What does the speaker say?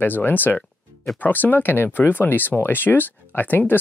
bezel insert. If Proxima can improve on these small issues, I think the